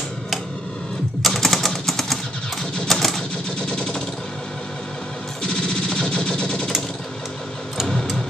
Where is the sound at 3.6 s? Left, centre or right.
Centre.